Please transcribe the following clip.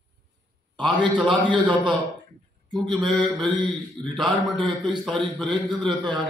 आगे चला दिया जाता, क्योंकि मेरी रिटायरमेंट है 23 तारीख पर, एक दिन रहता है।